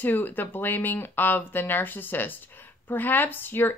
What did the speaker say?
To the blaming of the narcissist. Perhaps you're